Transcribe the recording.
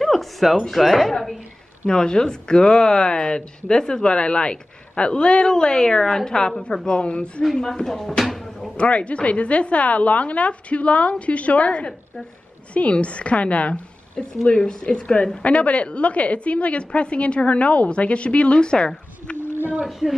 She looks so good. No, she looks good. This is what I like. A little layer on top of her bones. All right, just wait. Is this long enough? Too long? Too short? That's good. Seems kind of. It's loose. It's good. I know, but it seems like it's pressing into her nose. Like it should be looser. No, it shouldn't.